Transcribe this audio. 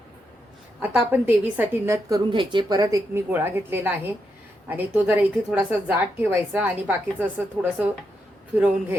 आता आपण देवीसाठी नथ करून घ्यायचे. परत एक मी गोळा घेतलेला आहे आणि तो जरा इथे थोडासा जाड ठेवायचा आणि बाकीचं असं थोडंसं फिरवून घ्यायचं.